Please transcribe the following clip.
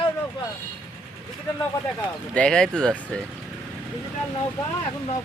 নৌকা, ডিজিটাল নৌকা দেখাও। দেখাই তো যাচ্ছে। ডিজিটাল নৌকা এখন। নৌকা।